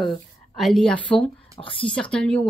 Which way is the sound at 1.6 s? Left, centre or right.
Left.